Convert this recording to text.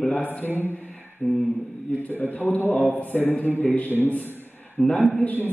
Vinblastine, a total of 17 patients. 9 patients.